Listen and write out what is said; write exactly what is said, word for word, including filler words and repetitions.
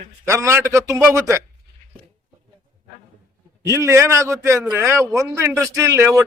ಕರ್ನಾಟಕ ತುಂಬೋಗುತ್ತೆ. ಇಲ್ಲಿ ಏನಾಗುತ್ತೆ ಅಂದ್ರೆ, ಒಂದು ಇಂಡಸ್ಟ್ರಿ ಲೇಔಟ್.